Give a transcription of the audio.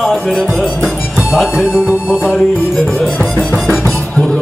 Lacrime, vattene, non mi fa ridere. Pure.